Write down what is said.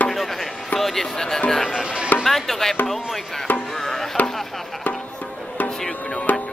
そうでしただな。マントがやっぱ重いから。シルクのマント。